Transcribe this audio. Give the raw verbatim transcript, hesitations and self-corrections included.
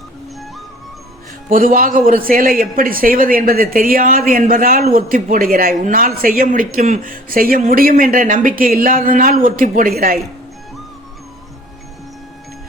பொதுவாக ஒரு செயலை எப்படி செய்வது என்பது தெரியாது என்பதால் ஒத்தி போடுகிறாய். உன்னால் செய்ய முடிக்கும் செய்ய முடியும் என்ற நம்பிக்கை இல்லாதனால் ஒத்தி போடுகிறாய்.